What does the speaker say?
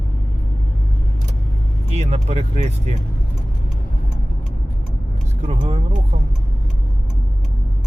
І на перехресті з круговим рухом.